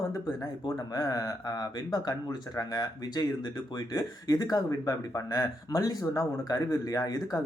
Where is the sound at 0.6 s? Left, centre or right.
Left.